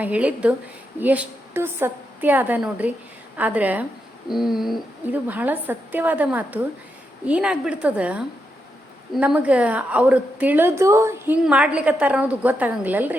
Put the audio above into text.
ಹೇಳಿದ್ದು ಎಷ್ಟು ಸತ್ಯ ಅದ ನೋಡ್ರಿ. ಆದ್ರೆ ಇದು ಬಹಳ ಸತ್ಯವಾದ ಮಾತು. ಏನಾಗ್ಬಿಡ್ತದ ನಮಗೆ, ಅವರು ತಿಳಿದು ಹಿಂಗೆ ಮಾಡ್ಲಿಕತ್ತಾರ ಅನ್ನೋದು ಗೊತ್ತಾಗಂಗಿಲ್ಲಲ್ರಿ.